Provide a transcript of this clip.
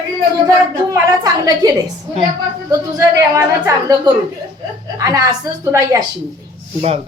तू मला चांगलं केलेस तर तुझं देवानं चांगलं करू दे आणि असंच तुला यश येऊ दे. बस.